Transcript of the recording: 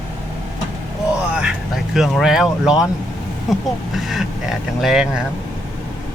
โอ้ยได้เครื่องแล้วร้อน แดดอย่างแรงนะครับ